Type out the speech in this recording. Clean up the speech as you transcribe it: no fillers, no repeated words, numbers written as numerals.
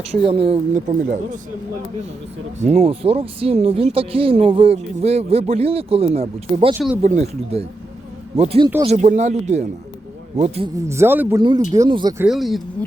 Якщо я не помиляюсь. Доросла людина, вже 47. Ну, 47, ну він такий, ну ви боліли коли-небудь? Ви бачили больних людей? От він теж больна людина. От взяли больну людину, закрили і.